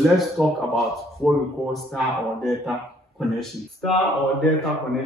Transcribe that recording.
Let's talk about what we call star or delta connection. Star or delta connection.